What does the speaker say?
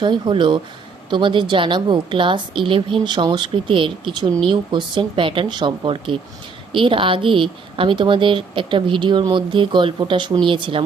হলো তোমাদের জানাবো ক্লাস 11 সংস্কৃতের কিছু new question pattern সম্পর্কে। এর আগে আমি তোমাদের একটা ভিডিওর মধ্যে গল্পটা শুনিয়েছিলাম।